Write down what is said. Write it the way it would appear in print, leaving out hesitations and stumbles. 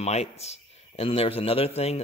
Mites. And then there's another thing.